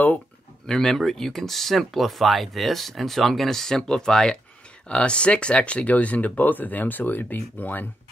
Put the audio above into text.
Remember, you can simplify this, and so I'm going to simplify it. 6 actually goes into both of them, so it would be 1.